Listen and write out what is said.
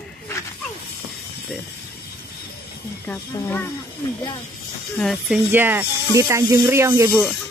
Tuh. Kapal. Senja di Tanjung Riong ya, Bu.